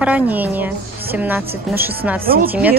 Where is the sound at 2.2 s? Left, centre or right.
Right.